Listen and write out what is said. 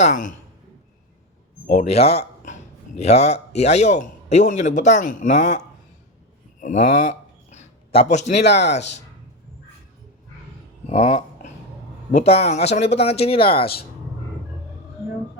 O diha. Diha iayo. Ayuhon gyud nagbutang. Na. Na. Tapos tsinilas. O. Butang. Asa man ibutang ang tsinilas?